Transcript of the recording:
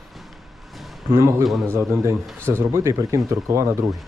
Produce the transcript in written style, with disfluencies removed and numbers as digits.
Не могли вони за один день все зробити і перекинути рукава на другий.